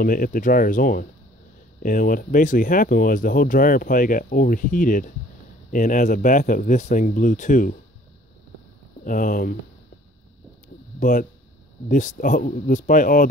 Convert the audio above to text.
Limit if the dryer is on. And what basically happened was the whole dryer probably got overheated, and as a backup, this thing blew too. But this, despite all